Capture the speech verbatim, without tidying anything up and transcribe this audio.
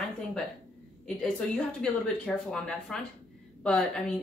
Thing, but it, it, so you have to be a little bit careful on that front. But I mean,